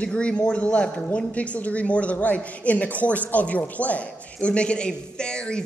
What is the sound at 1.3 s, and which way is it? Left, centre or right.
A woman's voice, left.